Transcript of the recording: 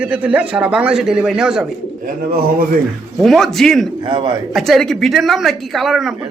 তুলে সারা বাংলাদেশে ডেলিভারি নেওয়া যাবে। হোমোজিন। হোমোজিন। হ্যাঁ ভাই। আচ্ছা, এটা কি বিটের নাম না কি কালারের নাম?